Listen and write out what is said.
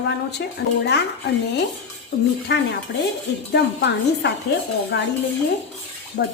છે. સોડા અને મીઠાને આપણે એકદમ પાણી સાથે ઓગાળી લઈએ.